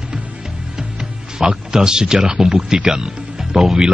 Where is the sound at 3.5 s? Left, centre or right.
Centre.